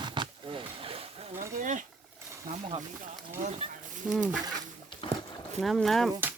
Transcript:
น้ำที่นี่ น้ำบ่ครับ น้ำน้ำ